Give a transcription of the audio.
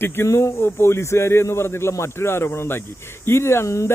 പറ്റിക്കുന്നു പോലീസുകാർ എന്ന് പറഞ്ഞിട്ടുള്ള മറ്റൊരു ആരോപണം ഉണ്ടാക്കി. ഈ രണ്ട്